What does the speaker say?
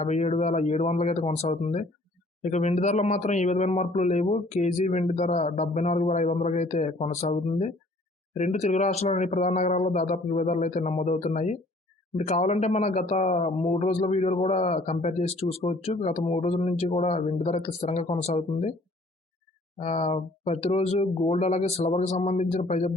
57,700 అయితే కొనసాగుతుంది. ఇక వెండి ధరలు మాత్రం ఏ విధమైన మార్పులు లేవు. కేజీ వెండి ధర 74,500 అయితే కొనసాగుతుంది. రెండు తెలుగు రాష్ట్రాల ప్రధాన నగరాల్లో దాదాపు ఇవే ధరలు అయితే నమోదవుతున్నాయి. మీరు కావాలంటే మన గత 3 రోజుల వీడియోలు కూడా కంపేర్ చేసి చూసుకోవచ్చు. గత 3 రోజుల నుంచి కూడా వెండి ధర అయితే స్థిరంగా కొనసాగుతుంది. ప్రతిరోజు గోల్డ్ అలాగే సిల్వర్కి సంబంధించిన ప్రైస్.